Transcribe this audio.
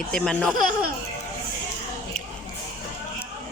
Iti manok.